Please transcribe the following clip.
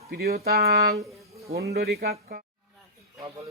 প্রিয়তাং Pundarikaksha.